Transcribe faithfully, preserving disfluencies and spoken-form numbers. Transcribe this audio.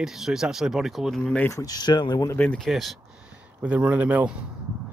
So it's actually body coloured underneath, which certainly wouldn't have been the case with the run-of-the-mill.